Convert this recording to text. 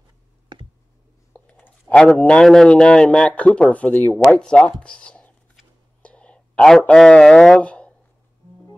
Out of 999, Matt Cooper for the White Sox. Out of